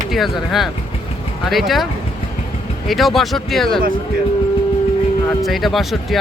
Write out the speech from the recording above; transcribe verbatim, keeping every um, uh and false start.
হাজার, হ্যাঁ। আর এটা, এটাও বাষট্টি হাজার। আচ্ছা, এটা বাষট্টি।